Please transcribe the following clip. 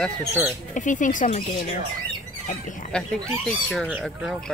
That's for sure. If he thinks I'm a gator, I'd be happy. I think he thinks you're a girl.